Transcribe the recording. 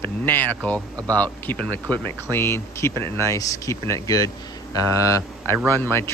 Fanatical about keeping the equipment clean, keeping it nice, keeping it good. I run my